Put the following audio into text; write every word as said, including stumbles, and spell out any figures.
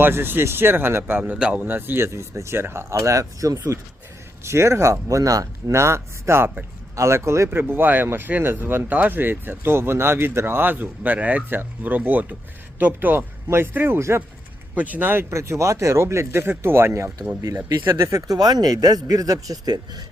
Вас же ж є черга, напевно. Да, у нас є, звісно, черга, але в чому суть? Черга, вона на стапель. Але коли прибуває машина, звантажується, то вона відразу береться в роботу. Тобто майстри вже починають працювати, роблять дефектування автомобіля. Після дефектування йде збір запчастин.